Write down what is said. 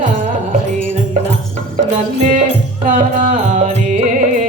நானே நன்னா நன்னே நானே.